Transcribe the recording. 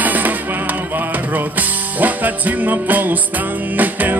За поворот. Вот один на полустанке.